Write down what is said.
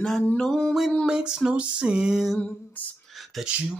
I know it makes no sense that you.